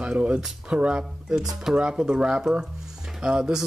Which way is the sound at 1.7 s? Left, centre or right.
Right.